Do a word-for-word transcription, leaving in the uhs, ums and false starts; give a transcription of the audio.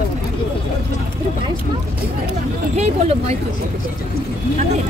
উঠেই বললো ভয়।